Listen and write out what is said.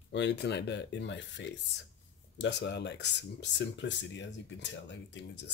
or anything like that in my face. That's why I like simplicity. As you can tell, everything is just